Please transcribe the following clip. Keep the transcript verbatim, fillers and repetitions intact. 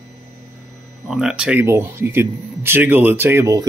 On that table, you could jiggle the table.